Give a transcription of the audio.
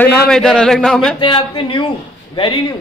नाम है, इधर अलग नाम है। आपके new, very new.